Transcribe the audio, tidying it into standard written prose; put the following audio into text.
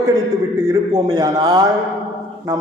புறக்கணித்து விட்டு இருப்போமேயானால்.